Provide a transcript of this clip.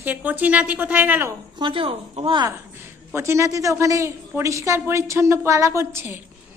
সে কচি নাতি কোথায় গেল খোঁজো। ওবা, কচি নাতি তো ওখানে পরিষ্কার পরিচ্ছন্ন পালা করছে।